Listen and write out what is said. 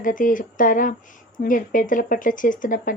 సంగతి చెప్తారా? నేను పేదల పట్ల చేస్తున్న పని.